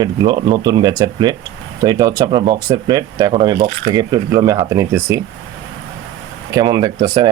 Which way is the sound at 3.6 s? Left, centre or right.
Right.